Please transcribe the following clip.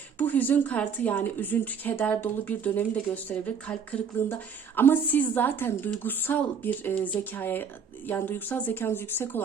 Bu hüzün kartı yani üzüntü, keder dolu bir dönemi de gösterebilir. Kalp kırıklığında ama siz zaten duygusal bir zekaya, yani duygusal zekanız yüksek olan